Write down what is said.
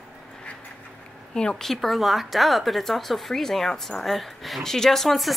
You know, keep her locked up, but it's also freezing outside. She just wants to